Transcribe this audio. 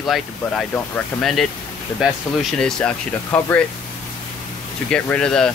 Light, but I don't recommend it. The best solution is actually to cover it to get rid of the